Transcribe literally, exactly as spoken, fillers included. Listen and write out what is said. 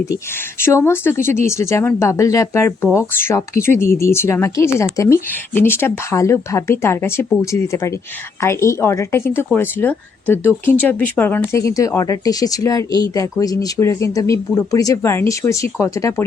দিই। সমস্ত কিছু দিয়েছিল, যেমন bubble wrapper, box, সব কিছুই দিয়ে দিয়েছিল আমাকে, যে যাতে আমি জিনিসটা ভালোভাবে তার কাছে পৌঁছে দিতে পারি। আর এই অর্ডারটা কিন্তু করেছিল তো দক্ষিণ চব্বিশ পরগনা থেকে কিন্তু এই অর্ডারটা এসেছিলো। আর এই দেখো, এই জিনিসগুলো কিন্তু আমি পুরোপুরি যে ভার্নিশ করেছি কতটা।